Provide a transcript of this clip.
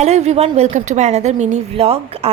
Hello everyone, welcome to my another mini vlog.